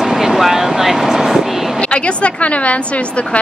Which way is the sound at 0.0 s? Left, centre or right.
Centre.